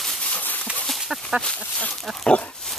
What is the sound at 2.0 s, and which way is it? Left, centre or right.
Pig, centre.